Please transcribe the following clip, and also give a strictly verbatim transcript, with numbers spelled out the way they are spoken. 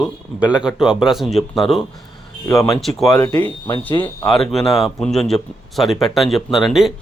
బిల్లకట్టు అబ్రాస్ అని చెప్తున్నారు. ఇక మంచి క్వాలిటీ, మంచి ఆరోగ్యమైన పుంజు అని చెప్ సారీ పెట్ట అని చెప్తున్నారండి.